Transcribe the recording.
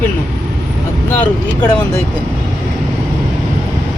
Pin 16 ಈ ಕಡೆ ಒಂದು ಐತೆ.